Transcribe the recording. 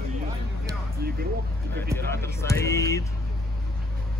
Оператор Саид.